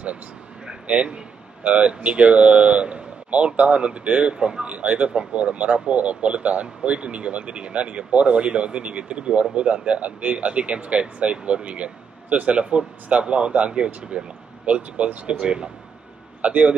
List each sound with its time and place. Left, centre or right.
0.8 s speech: right
4.7 s speech: right
16.3 s a man's voice: right